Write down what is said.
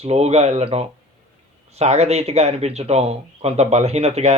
స్లోగా వెళ్ళటం, సాగతీతగా అనిపించటం కొంత బలహీనతగా.